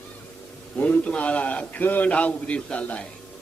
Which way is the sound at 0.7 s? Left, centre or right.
Centre.